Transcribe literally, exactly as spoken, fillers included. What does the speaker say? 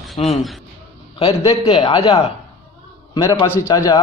हम्म खैर देख के आजा, मेरे पास ही आजा।